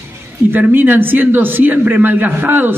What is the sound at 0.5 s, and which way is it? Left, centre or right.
A man's voice, right.